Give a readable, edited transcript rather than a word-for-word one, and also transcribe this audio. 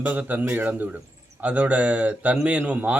நம்பகத்தன்மை இழந்துவிடும். அதோட தன்மை என்னமோ.